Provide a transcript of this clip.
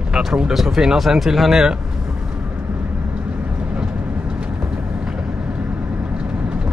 Jag tror det ska finnas en till här nere.